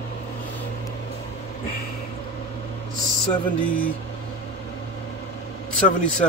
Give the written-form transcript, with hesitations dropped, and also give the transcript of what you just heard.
77.